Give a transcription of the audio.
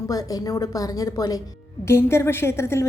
മുമ്പ് എന്നോട് പറഞ്ഞതുപോലെ ഗന്ധർവ ക്ഷേത്രത്തിൽ.